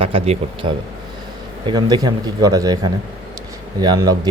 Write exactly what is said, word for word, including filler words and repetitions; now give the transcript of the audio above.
টাকা দিয়ে করতে হবে। এখান দেখি আমরা কী করা যায়। এখানে এই যে আনলক।